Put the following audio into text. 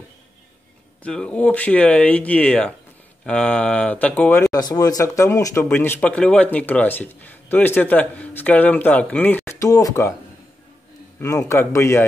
Общая идея такого ремонта сводится к тому, чтобы не шпаклевать, не красить. То есть это, скажем так, михтовка, ну как бы я